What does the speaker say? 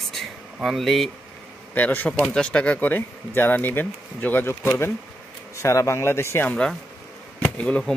Only 1350 টাকা করে। যারা নেবেন যোগাযোগ করবেন। সারা বাংলাদেশে আমরা এগুলো হোম।